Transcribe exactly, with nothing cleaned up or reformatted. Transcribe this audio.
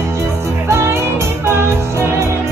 Justifying emotion.